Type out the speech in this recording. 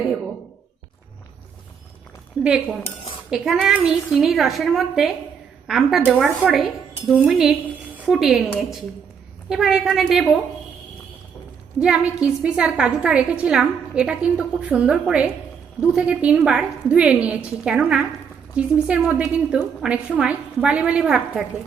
দেব। দেখুন, এখানে আমি চিনির রসের মধ্যে আমটা দেওয়ার পরে 2 মিনিট ফুটিয়ে নিয়েছি। এবার এখানে দেব যে আমি কিশমিশ আর কাজুটা রেখেছিলাম, এটা কিন্তু খুব সুন্দর করে 2 থেকে 3 বার ধুয়ে নিয়েছি, কেননা কিশমিশের মধ্যে কিন্তু অনেক সময় বালি বালি ভাব থাকে।